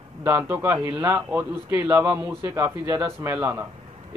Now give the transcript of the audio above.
दांतों का हिलना और उसके अलावा मुंह से काफ़ी ज़्यादा स्मेल आना।